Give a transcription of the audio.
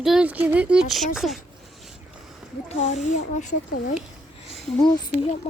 Gördüğünüz gibi 3 Arkadaşlar, bu tarihi yapmak çok kolay. Bu suyu yapmak.